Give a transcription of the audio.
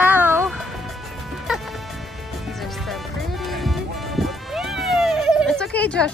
These are so pretty. It's okay, Josh.